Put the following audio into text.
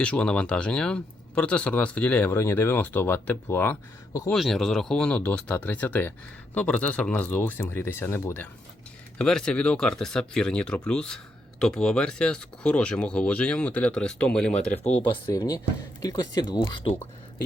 Пішло навантаження. Процесор у нас виділяє в районі 90 Вт тепла, охолодження розраховано до 130, но процесор у нас зовсім грітися не буде. Версія відеокарти Sapphire Nitro Plus, топова версія з хорошим охолодженням, вентилятори 100 мм полупасивні в кількості двох штук.